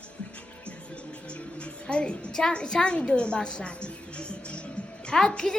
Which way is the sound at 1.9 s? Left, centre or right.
Left.